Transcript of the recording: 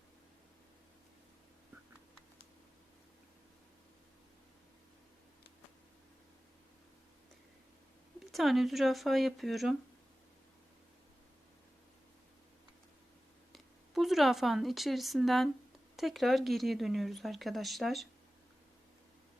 Bir tane zürafa yapıyorum. Bu zürafanın içerisinden tekrar geriye dönüyoruz arkadaşlar.